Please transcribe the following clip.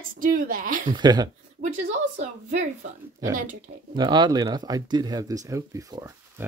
Do that. Yeah. Which is also very fun and entertaining. Now, oddly enough, I did have this out before.